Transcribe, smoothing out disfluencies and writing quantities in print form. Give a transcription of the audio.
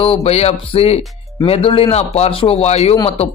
Biopsy, ಮೆದುಳಿನ ಪಾರ್ಶ್ವವಾಯು ಮತ್ತು.